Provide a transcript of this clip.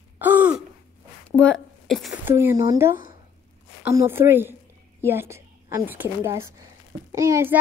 Oh, what? It's 3 and under? I'm not 3 yet. I'm just kidding, guys. Anyways, that.